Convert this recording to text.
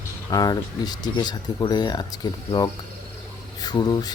আর বৃষ্টিকে সাথে করে আজকের ব্লগ শুরু।